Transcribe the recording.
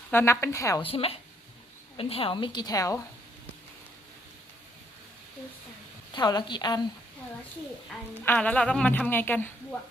เรานับเป็นแถวใช่ไหม เป็นแถวมีกี่แถว เป็นสาม แถวละกี่อัน แถวละสี่อัน แล้วเราต้องมาทำไงกัน บวก